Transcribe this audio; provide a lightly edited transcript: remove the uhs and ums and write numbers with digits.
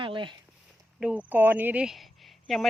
ากเลย ดูกอนี้ดิ ยังไม่